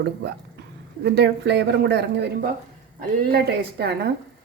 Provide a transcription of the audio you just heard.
കൊടുക്കുക. ഇതിന്റെ ഫ്ലേവറും കൂടെ ഇറങ്ങി വരുമ്പോൾ നല്ല ടേസ്റ്റാണ്.